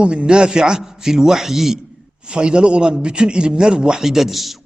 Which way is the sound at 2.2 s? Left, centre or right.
Right.